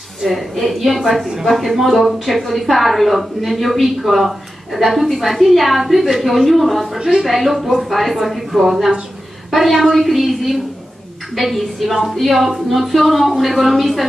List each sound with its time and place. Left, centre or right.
0.2 s a woman's voice: centre
7.0 s a woman's voice: centre
7.2 s a woman's voice: centre